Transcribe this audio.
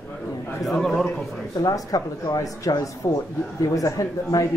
I've got a lot of confidence. The last couple of guys Joe's fought, there was a hint that maybe